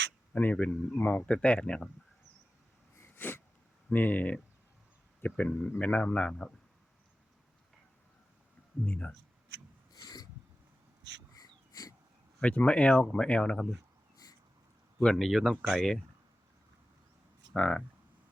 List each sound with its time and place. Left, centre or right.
0.5 s speech: centre
2.9 s sneeze: left
3.9 s speech: left
8.9 s speech: centre
9.9 s a sound: left
11.7 s wheeze: left
12.4 s speech: centre
14.9 s speech: centre
17.5 s speech: centre